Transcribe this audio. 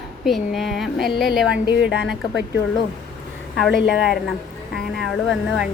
പിന്നെ മെല്ലല്ലേ വണ്ടി വിടാനൊക്കെ പറ്റുള്ളൂ, അവളില്ല കാരണം. അങ്ങനെ അവൾ വന്ന്.